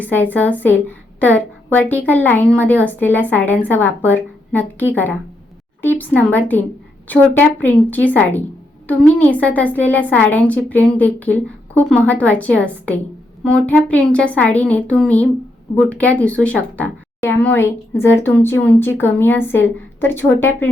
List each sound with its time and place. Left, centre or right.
0.0 s a woman's voice: centre